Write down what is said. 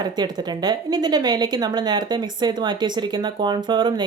പരത്തിയെടുത്തിട്ടുണ്ട്. ഇനി ഇതിന്റെ മേലേക്ക് നമ്മൾ നേരത്തെ മിക്സ് ചെയ്ത് മാറ്റി വെച്ചിരിക്കുന്ന കോൺഫ്ലവറും.